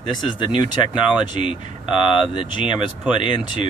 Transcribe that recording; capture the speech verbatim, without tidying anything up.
This is the new technology uh, that G M has put into